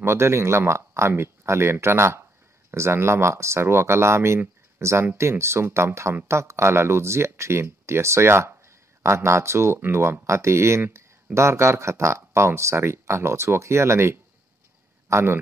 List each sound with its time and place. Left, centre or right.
0.0 s speech: right